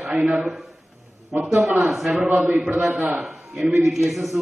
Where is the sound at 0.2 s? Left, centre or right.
Right.